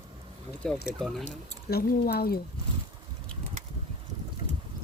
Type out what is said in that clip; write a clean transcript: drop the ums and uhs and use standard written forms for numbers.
เอาจะออกแต่ตอนนั้นแล้ว แล้วฮู้เว้าอยู่